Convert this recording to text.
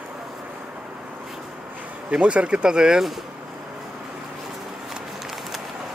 Y muy cerquita de él.